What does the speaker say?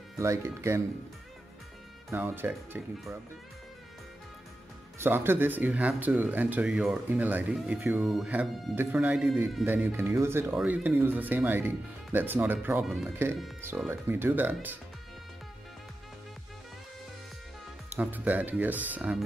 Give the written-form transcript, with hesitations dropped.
Like it can now checking for update. So after this, you have to enter your email ID. If you have different ID, then you can use it, or you can use the same ID. That's not a problem. Okay, so let me do that. After that, yes, I'm